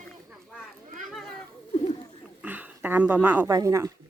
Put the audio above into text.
ตามบ่มาออกไปพี่น้อง